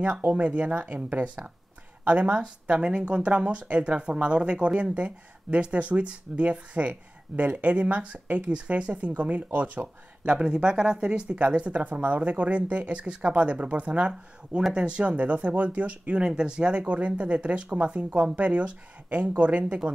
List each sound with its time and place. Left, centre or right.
0.0 s speech: right
0.4 s speech: right
0.8 s speech: right
10.2 s speech: right
16.2 s speech: right